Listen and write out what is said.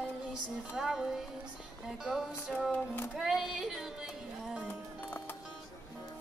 The flowers that grow so incredibly high.